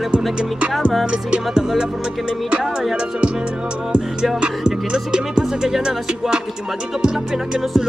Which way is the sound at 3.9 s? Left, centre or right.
Centre.